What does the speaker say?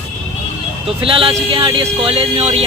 तो फिलहाल आ चुके हैं RDS college में और।